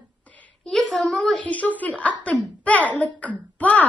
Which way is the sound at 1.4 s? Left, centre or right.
Left.